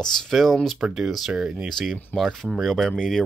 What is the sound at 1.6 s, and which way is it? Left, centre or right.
Speech, centre.